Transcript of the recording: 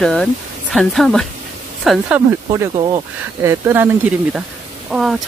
산삼을 보려고 떠나는 길입니다. 와,